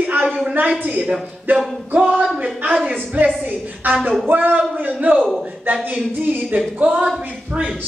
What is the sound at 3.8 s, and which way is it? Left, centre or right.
A man's voice, right.